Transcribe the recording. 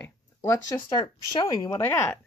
Let's just start showing you what I got.